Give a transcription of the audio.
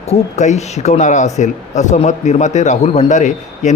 खूप काही शिकवणारा असेल, असं मत निर्माते राहुल भंडारे यांनी.